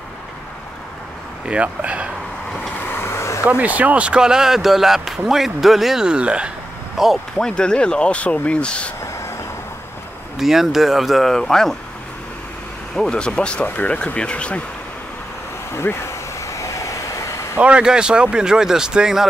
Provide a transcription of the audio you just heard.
Yeah. Commission scolaire de la Pointe de l'Île. Oh, Pointe de l'Île also means the end of the island. Oh, there's a bus stop here. That could be interesting. Maybe. All right, guys, so I hope you enjoyed this thing. Not